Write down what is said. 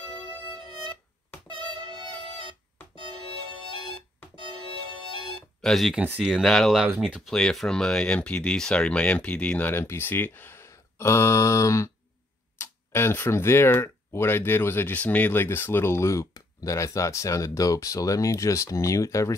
As you can see, and that allows me to play it from my MPD, sorry, my MPD, not MPC. And from there, what I did was I just made like this little loop that I thought sounded dope. So let me just mute everything.